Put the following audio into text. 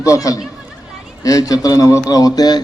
खाली हे चैत्र नवरात्र होते.